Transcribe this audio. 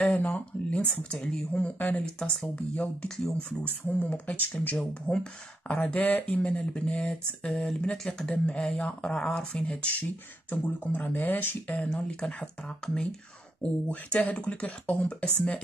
أنا اللي نصبت عليهم وأنا اللي اتصلوا بيا وديت لهم فلوسهم وما بقيتش كنجاوبهم. راه دائما البنات اللي قدام معايا راه عارفين هذا الشيء، تنقول لكم راه ماشي أنا اللي كنحط رقمي، وحتى هذوك اللي كيحطوهم بأسماء.